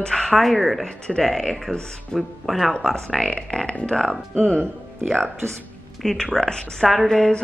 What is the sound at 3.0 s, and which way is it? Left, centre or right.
A woman's voice, centre.